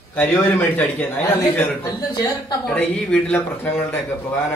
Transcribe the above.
കരിയോയിൽ മേടിച്ചടിക്കാൻ അതിനാ നീ ഷെയർ ഇട്ടു. അല്ല, ഷെയർ ഇട്ടാ. എടാ, ഈ വീട്ടിലെ പ്രശ്നങ്ങളുടെയൊക്കെ പ്രധാന